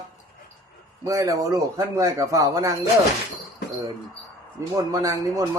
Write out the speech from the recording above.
เมื่อยแล้วบ่ลูก คันเมื่อยก็ฟ้าวมานั่งเด้อ นิมนต์มานั่ง นิมนต์มา